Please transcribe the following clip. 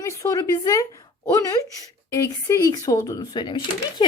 Soru bize 13 eksi x olduğunu söylemiş. Şimdi bir kere